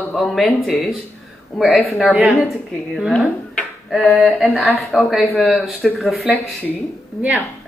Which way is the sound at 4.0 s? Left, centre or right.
Left.